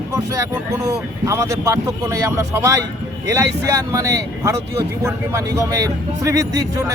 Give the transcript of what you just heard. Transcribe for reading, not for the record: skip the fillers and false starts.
ভারতবর্ষে এখন কোনো আমাদের পার্থক্য নেই, আমরা সবাই এলআইসিয়ান, মানে ভারতীয় জীবন বীমা নিগমের শ্রীবৃদ্ধির জন্য।